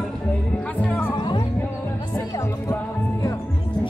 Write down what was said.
가세요. 가세요.